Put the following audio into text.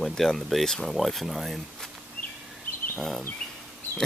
Went down the base, my wife and I, and